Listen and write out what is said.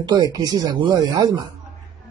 De crisis aguda de asma.